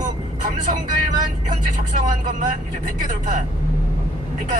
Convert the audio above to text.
감성글만 현재 작성한 것만 이제 100개 돌파. 그러니까.